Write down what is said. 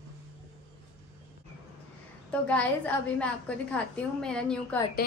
तो गाइज़ अभी मैं आपको दिखाती हूँ मेरा न्यू कर्टन।